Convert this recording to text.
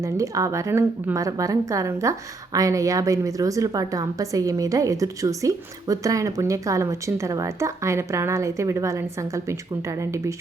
ఆ వరంకారంగా ఆయన 58 రోజుల పాటు అంపశయ్య మీద ఎదురు చూసి ఉత్తరాయణ పుణ్యకాలం వచ్చిన తర్వాత ఆయన ప్రాణాలు అయితే విడవాలని సంకల్పించుకుంటాడండి.